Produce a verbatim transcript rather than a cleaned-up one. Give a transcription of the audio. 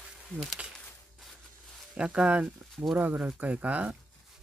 이렇게 약간 뭐라 그럴까, 얘가.